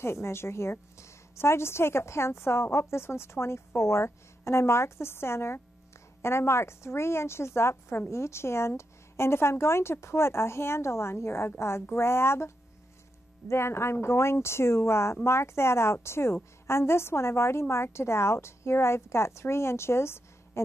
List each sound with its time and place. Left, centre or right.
0.0 s a woman's voice: left